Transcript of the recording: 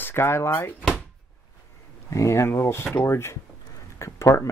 Skylight and a little storage compartment.